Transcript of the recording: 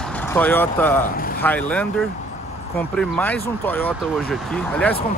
Toyota Highlander. Comprei mais um Toyota hoje aqui. Aliás,